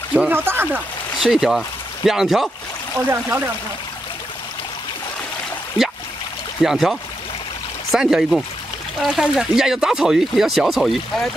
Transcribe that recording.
一条大的。是一条啊，两条。哦，两条，两条。呀，两条，三条一共。我来看一下。呀，有大草鱼，也有小草鱼。哎。